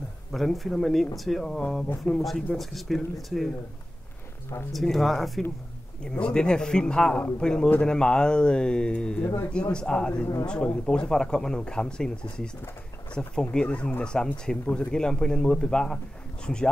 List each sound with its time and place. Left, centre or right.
0.3 s speech: centre
4.7 s speech: centre